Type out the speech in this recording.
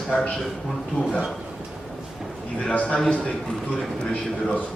Także kultura i wyrastanie z tej kultury, w której się wyrosło.